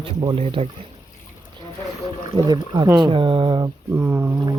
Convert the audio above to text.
বলে এটাকে। আচ্ছা।